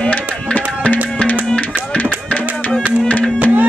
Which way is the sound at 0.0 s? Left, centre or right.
Left.